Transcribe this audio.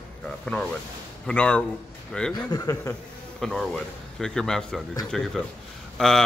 Penhorwood. Penhorwood. Penhorwood. Take your mask down. You can take it down.